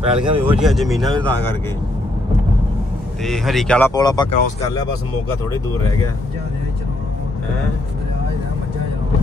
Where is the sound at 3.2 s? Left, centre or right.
Centre.